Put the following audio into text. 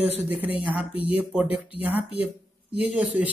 देख रहे हैं यहाँ पे ये प्रोडक्ट, यहाँ पे ये जो है।